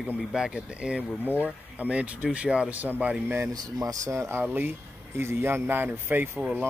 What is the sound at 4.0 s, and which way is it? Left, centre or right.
Speech, right.